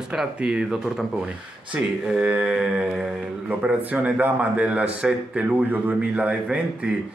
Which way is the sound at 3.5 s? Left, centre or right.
Right.